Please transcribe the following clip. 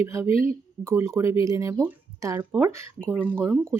এভাবেই গোল করে বেলে নেব। তারপর গরম গরম।